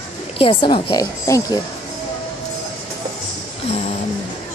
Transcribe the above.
Yes, I'm okay. Thank you.